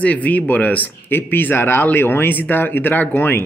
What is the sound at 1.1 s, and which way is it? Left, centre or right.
Speech, left.